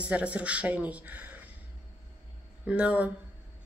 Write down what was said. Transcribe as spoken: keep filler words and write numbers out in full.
Из-за разрушений. Но.